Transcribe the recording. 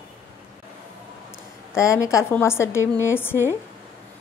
তাই আমি কার্পু মাছের ডিম নিয়েছি।